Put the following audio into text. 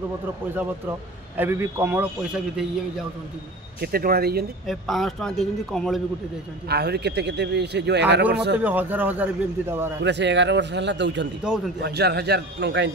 ପତ୍ର, ପଇସା ପତ୍ର, ଏବେ ବି କମଳ ପଇସା ବି ଦେଇ ଯାଉଛନ୍ତି। କେତେ ଟଙ୍କା ଦେଇଛନ୍ତି? ଏ 500 ଟଙ୍କା ଦେଇଛନ୍ତି, କମଳ ବି ଗୋଟେ ଦେଇଛନ୍ତି। ଆହୁରି କେତେ କେତେ ବି ସେ ଯୋଉ 11 ବର୍ଷ ମତେ ବି ହଜାର ହଜାର ବି ଏମିତି ଦେବାର। ପୁରା ସେ 11 ବର୍ଷ ହେଲା ଦଉଛନ୍ତି? ଦଉଛନ୍ତି। ହଜାର ହଜାର ଟଙ୍କା।